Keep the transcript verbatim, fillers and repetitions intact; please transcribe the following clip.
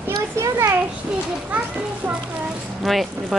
Et aussi, on a acheté des bracelets pour Oui, des.